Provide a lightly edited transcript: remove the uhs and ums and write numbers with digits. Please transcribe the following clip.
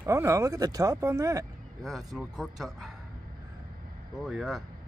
Oh no, look at the top on that. Yeah, it's an old cork top. Oh yeah.